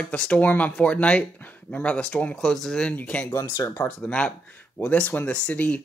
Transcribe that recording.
Like the storm on Fortnite. Remember how the storm closes in? You can't go in certain parts of the map. Well, this one, the city.